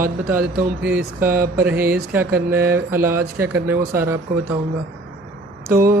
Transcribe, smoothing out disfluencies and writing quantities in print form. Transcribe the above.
बता देता हूँ, फिर इसका परहेज़ क्या करना है, इलाज क्या करना है, वो सारा आपको बताऊँगा। तो।